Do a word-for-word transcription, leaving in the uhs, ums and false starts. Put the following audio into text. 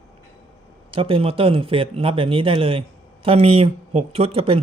ถ้าเป็นมอเตอร์ หนึ่ง เฟสนับแบบนี้ได้เลย ถ้ามี หก ชุดก็เป็น